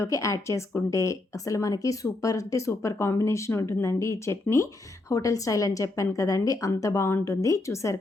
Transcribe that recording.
Add చేసుకుంటే అసలు మనకి సూపర్ అంటే సూపర్ కాంబినేషన్ ఉంటుందండి ఈ చట్నీ. హోటల్ స్టైల్ అని చెప్పాను కదండి, అంత బాగుంటుంది. చూసారు.